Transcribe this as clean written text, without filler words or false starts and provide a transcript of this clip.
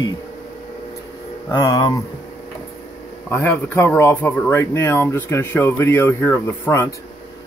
I have the cover off of it right now. I'm just going to show a video here of the front.